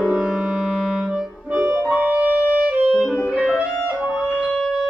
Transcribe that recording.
(no speech)